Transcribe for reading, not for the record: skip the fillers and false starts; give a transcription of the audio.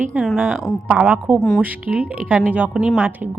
কেননা পাওয়া খুব মুশকিল। এখানে যখনই মাঠে।